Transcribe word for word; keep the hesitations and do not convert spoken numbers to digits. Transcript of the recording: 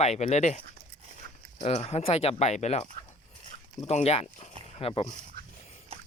ไปไปเลยเด้ เออมันใส่จับใบไปแล้ว ไม่ต้องย่านครับผม